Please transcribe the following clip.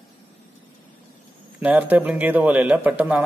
നേരത്തെ ബ്ലിങ്ക് ചെയ്ത പോലെയല്ല, പെട്ടെന്നാണ്.